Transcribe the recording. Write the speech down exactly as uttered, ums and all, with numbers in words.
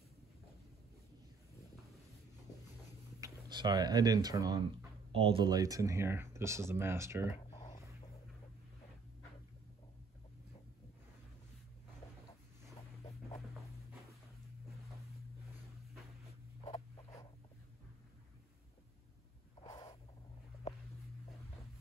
Sorry, I didn't turn on all the lights in here. This is the master.